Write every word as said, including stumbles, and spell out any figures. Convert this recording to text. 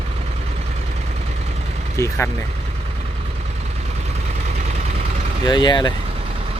กี่คันเนี่ย เยอะแยะเลย